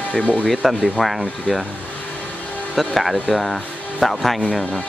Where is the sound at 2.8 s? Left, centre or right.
Centre.